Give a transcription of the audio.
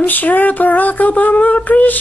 I'm sure Barack Obama appreciates.